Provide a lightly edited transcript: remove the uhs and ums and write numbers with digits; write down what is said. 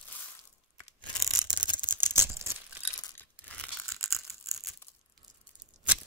(no speech)